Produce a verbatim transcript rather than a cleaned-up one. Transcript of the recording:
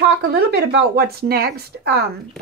Talk a little bit about what's next. Um,